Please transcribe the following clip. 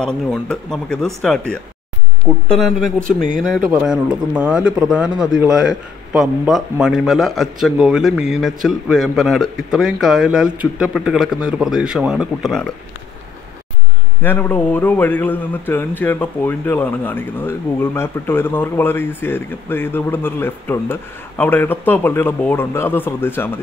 പറഞ്ഞുകൊണ്ട് നമുക്കിത് സ്റ്റാർട്ട് ചെയ്യാം. കുട്ടനാടിനെ കുറിച്ച് മെയിനായിട്ട് പറയാനുള്ളത് 4 പ്രധാന നദികളായ പമ്പ, മണിമല, അച്ചൻകോവിൽ, മീനച്ചിൽ, വേമ്പനാട് ഇത്രയും കായലാൽ ചുറ്റപ്പെട്ട് കിടക്കുന്ന ഒരു പ്രദേശമാണ് കുട്ടനാട്. ഞാനിവിടെ ഓരോ വഴികളിൽ നിന്ന് ടേൺ ചെയ്യേണ്ട പോയിന്റുകളാണ് കാണിക്കുന്നത്. ഗൂഗിൾ മാപ്പ് ഇട്ട് വരുന്നവർക്ക് വളരെ ഈസി ആയിരിക്കും. ഇത് ഇവിടെ നിന്നൊരു ലെഫ്റ്റ് ഉണ്ട്, അവിടെ എടത്വ പള്ളിയുടെ ബോർഡുണ്ട്, അത് ശ്രദ്ധിച്ചാൽ മതി.